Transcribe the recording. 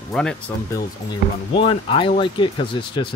run it. Some builds only run one. I like it because it's just